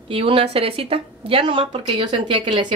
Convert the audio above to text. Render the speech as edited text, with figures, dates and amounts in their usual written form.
Y una cerecita, ya nomás porque yo sentía que le hacía